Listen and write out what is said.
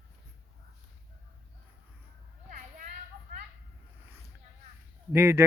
นี่เด็ก